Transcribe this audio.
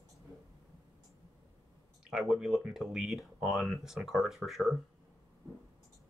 I would be looking to lead on some cards for sure.